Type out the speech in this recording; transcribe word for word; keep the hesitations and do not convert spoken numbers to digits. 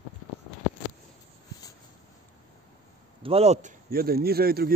Dwa loty, jeden niżej, drugi.